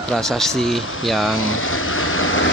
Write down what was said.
Prasasti yang